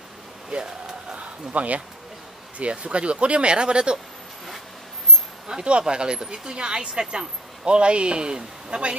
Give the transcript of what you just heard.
Ya, numpang ya. Sih ya, suka juga. Kok dia merah pada tuh? Hah? Itu apa kalau itu? Itunya ais kacang. Oh, lain. Tapi ini.